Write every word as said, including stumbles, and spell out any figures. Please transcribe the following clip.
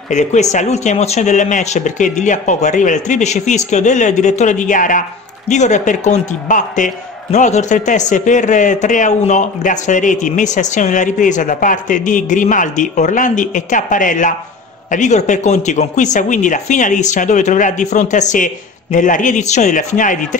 Ed è questa l'ultima emozione del match, perché di lì a poco arriva il triplice fischio del direttore di gara. Vigor Perconti batte Nuova Tor Tre Teste per tre a uno grazie alle reti messe assieme nella ripresa da parte di Grimaldi, Orlandi e Capparella. La Vigor Perconti conquista quindi la finalissima, dove troverà di fronte a sé nella riedizione della finale di tre